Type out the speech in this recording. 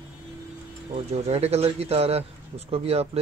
और जो red colour की तार है उसको भी आपने।